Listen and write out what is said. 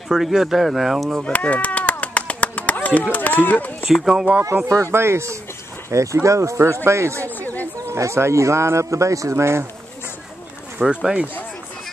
Pretty good there now. I don't know about that. She's gonna walk on first base. There she goes, first base. That's how you line up the bases, man. First base.